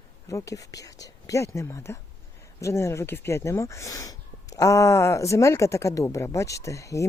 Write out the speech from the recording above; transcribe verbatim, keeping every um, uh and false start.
Років п'ять. П'ять нема, да? Вже, мабуть, років п'ять нема. А земелька така добра, бачите, їм.